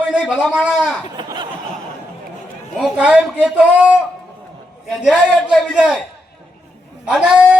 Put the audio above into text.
નહીં ભલા માણા. હું કાયમ કહેતો કે જય એટલે વિજય. અને